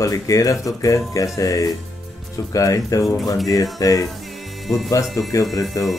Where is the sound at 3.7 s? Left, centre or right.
Left.